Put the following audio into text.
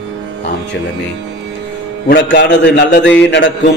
ஆம் செல்லமே, உனக்கானது நல்லதே நடக்கும்.